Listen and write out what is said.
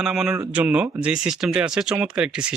নামানোর জন্য যে সিস্টেমটি আছে, চমৎকার একটি।